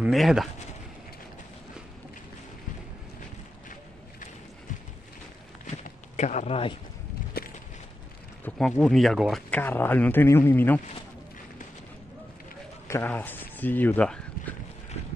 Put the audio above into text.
Merda. Caralho. Tô com agonia agora. Caralho, não tem nenhum em mim não. Cacilda.